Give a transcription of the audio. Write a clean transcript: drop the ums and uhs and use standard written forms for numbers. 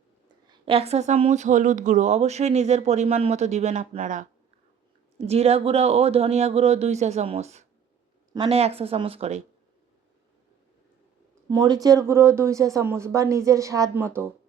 1 চা চামচ হলুদ গুঁড়ো, অবশ্যই নিজের পরিমাণ মতো দিবেন আপনারা। জিরা গুঁড়ো ও ধনিয়া গুঁড়ো 2 চা চামচ, মানে 1 চা চামচ করে। মরিচের গুঁড়ো 2 চা চামচ বা নিজের স্বাদ মতো।